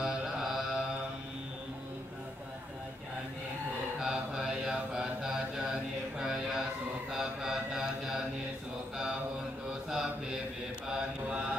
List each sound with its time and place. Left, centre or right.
0.0 s mantra: centre
4.0 s mantra: centre
7.1 s a sound: centre
9.7 s mantra: centre